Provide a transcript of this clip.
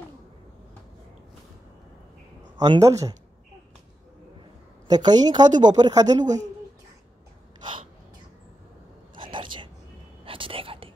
અંદર છે. તે કઈ નહીં ખાધું? બપોરે ખાધેલું કઈ? અંદર છે, નથી દેખાતી.